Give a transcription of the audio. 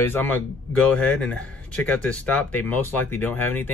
I'm gonna go ahead and check out this stop. They most likely don't have anything.